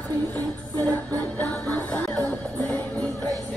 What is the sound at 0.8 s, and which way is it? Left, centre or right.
Music, centre.